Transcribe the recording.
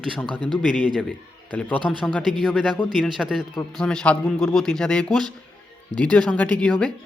সংখ্যা কিন্তু বেরিয়ে যাবে। তাহলে প্রথম সংখ্যাটি কী হবে দেখো, 3-এর সাথে প্রথমে 7 গুণ করবো, 3 সাথে 21। দ্বিতীয় সংখ্যাটি কী হবে?